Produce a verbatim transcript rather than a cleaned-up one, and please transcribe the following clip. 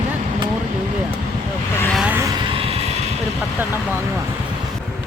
നൂറ് രൂപയാണ്. അപ്പം ഞാൻ ഒരു പത്തെണ്ണം വാങ്ങുവാണ്.